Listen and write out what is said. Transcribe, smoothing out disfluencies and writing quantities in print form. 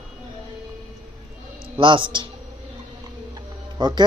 Last. Okay.